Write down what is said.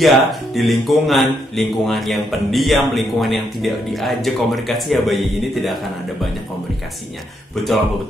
Di lingkungan yang pendiam, lingkungan yang tidak diajak komunikasi, ya bayi ini tidak akan ada banyak komunikasinya. Betul apa betul?